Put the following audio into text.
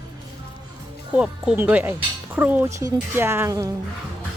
ควบคุมโดยไอ้ครูชินจัง